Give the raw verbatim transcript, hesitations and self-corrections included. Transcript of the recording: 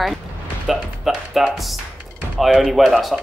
That, that, that's, I only wear that.